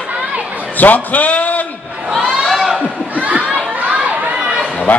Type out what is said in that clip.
သွင်ၶိုင်ႈ ဢဝ်ဝႃႈ။